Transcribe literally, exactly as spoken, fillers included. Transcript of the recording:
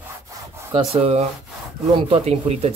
ca să luăm toate impuritățile.